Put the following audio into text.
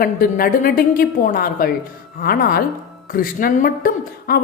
கண்டு நடுநடுங்கி போனார்கள். ஆனால் கிருஷ்ணன் மட்டும்.